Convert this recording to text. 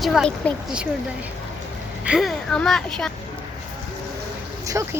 Var. Ekmekçi şurada. Ama şu an çok iyi.